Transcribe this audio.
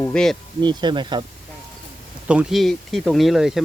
เวศนี่ใช่ไหมครับ ตรงที่ตรงนี้เลยใช่